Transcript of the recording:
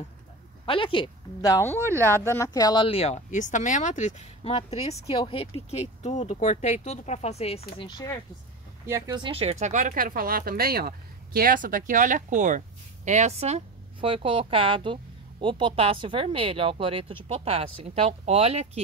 Olha aqui, dá uma olhada naquela ali, ó. Isso também é matriz. Matriz que eu repiquei tudo, cortei tudo para fazer esses enxertos. E aqui os enxertos. Agora eu quero falar também, ó, que essa daqui, olha a cor. Essa foi colocado o potássio vermelho, ó, o cloreto de potássio. Então, olha aqui.